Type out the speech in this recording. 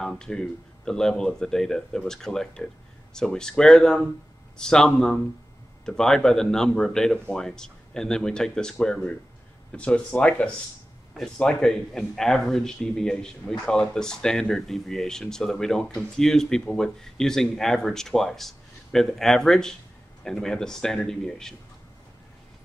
To the level of the data that was collected. So we square them, sum them, divide by the number of data points, and then we take the square root. And so it's like an average deviation. We call it the standard deviation so that we don't confuse people with using average twice. We have the average and we have the standard deviation.